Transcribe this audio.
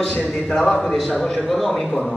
Es el de Trabajo y Desarrollo Económico.